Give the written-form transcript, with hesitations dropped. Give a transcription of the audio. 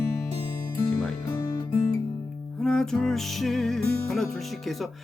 D 마이너, 하나 둘씩 하나 둘씩 해서.